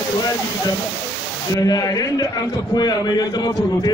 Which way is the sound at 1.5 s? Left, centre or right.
Left.